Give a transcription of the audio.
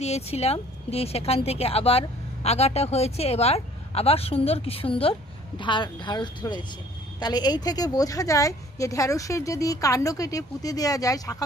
দিয়েছিলাম, দিয়ে সেখান থেকে আবার আগাটা হয়েছে, এবার আবার সুন্দর কি সুন্দর ঢ্যাঁড়স ধরেছে। তাহলে এই থেকে বোঝা যায় যে ঢ্যাঁড়সের যদি কাণ্ড কেটে পুঁতে দেওয়া যায়, শাখা।